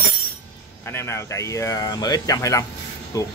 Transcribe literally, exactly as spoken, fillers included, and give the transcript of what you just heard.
Anh em nào chạy em ích một trăm hai mươi lăm thuộc.